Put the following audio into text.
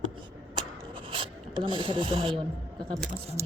Ako lang mag-isa dito ngayon. Kakabukas lang.